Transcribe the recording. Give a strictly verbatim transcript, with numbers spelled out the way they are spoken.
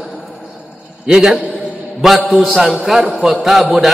Ya kan? Batu Sangkar kota budaya.